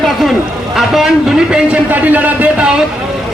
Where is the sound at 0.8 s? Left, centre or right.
Centre.